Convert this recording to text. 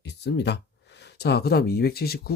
있습니다. 자, 그 다음 279.